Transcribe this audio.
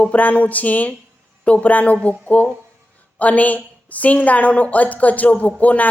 ટોપરાનું છીણ, ટોપરાનો ભૂક્કો અને શિંગદાણાનો અધકચરો ભૂક્કો.